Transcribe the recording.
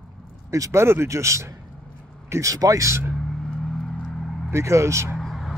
It's better to just give space, because